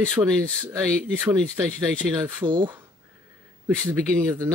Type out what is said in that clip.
This one is dated 1804, which is the beginning of the